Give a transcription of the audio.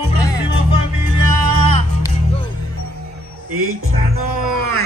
Pra cima, família! Eita, nós!